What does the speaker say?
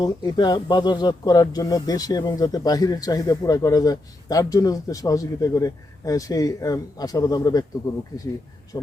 এবং এটা বাজারজাত করার জন্য দেশে এবং যাতে বাহিরের চাহিদা পুরা করা যায় তার জন্য যাতে সহযোগিতা করে সেই আশাবাদ আমরা ব্যক্ত করব কৃষি।